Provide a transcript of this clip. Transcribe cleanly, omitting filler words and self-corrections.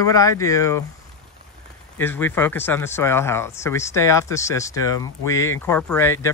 What I do is we focus on the soil health. So we stay off the system. We incorporate